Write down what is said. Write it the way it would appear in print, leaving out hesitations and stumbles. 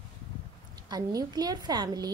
A nuclear family.